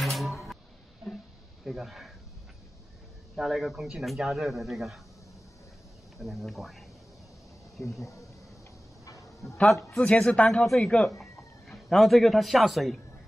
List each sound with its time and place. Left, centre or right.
0.0 s music: centre
1.6 s speech: centre
3.3 s a man's voice: centre
6.1 s speech: centre
8.0 s speech: left
9.0 s dog: left
9.9 s speech: centre
10.8 s chicken: centre
11.9 s a man's voice: centre